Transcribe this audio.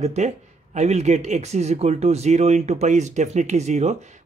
ಆಗುತ್ತೆ. I will get x is equal to 0 into pi is definitely 0.